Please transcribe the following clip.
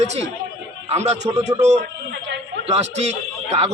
আমরা ছোট ছোট প্লাস্টিক কাগজ।